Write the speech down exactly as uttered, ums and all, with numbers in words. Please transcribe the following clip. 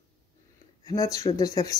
هنا شو درتها في.